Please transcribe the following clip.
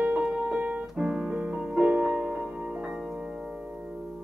(no speech)